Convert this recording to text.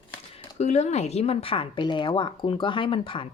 คือเรื่องไหนที่มันผ่านไปแล้วอ่ะ คุณก็ให้มันผ่าน